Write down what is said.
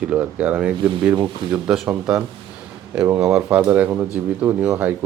আর কি। আর আমি একজন বীর মুক্তিযোদ্ধা সন্তান এবং আমার ফাদার এখনও জীবিত, উনিও হাইকোর্ট।